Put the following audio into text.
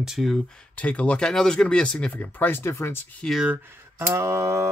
To take a look at. Now there's going to be a significant price difference here.